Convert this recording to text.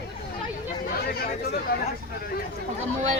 Mobile.